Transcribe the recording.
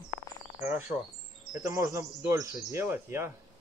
Хорошо. Это можно дольше делать. Я